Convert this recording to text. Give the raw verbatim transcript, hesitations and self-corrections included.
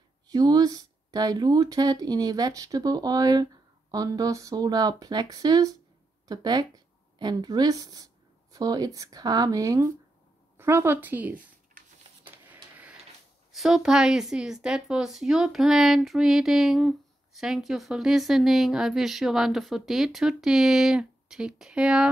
Use diluted in a vegetable oil on the solar plexus, the back and wrists for its calming properties. So Pisces, that was your plant reading. Thank you for listening. I wish you a wonderful day today. Take care.